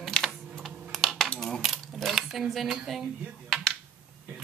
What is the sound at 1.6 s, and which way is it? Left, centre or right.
Speech, centre.